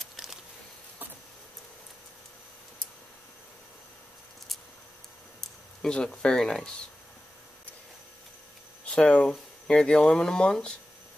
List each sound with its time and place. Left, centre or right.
0.0 s a sound: centre
5.4 s speech: centre
8.8 s speech: centre